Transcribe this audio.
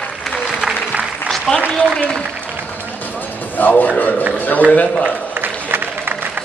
Spanjórinn. Já, sjáum við þetta.